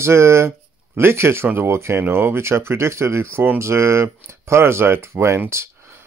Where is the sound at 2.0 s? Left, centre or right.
Right.